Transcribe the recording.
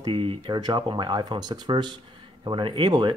The AirDrop on my iPhone 6 first, and when I enable it,